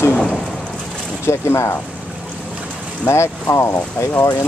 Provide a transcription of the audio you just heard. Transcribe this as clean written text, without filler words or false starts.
And check him out. Mac Arnold, A-R-N.